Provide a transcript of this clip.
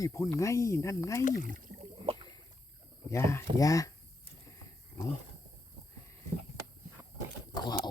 พุ่นไง นั่นไง อย่า อย่า เอา ขวาเอา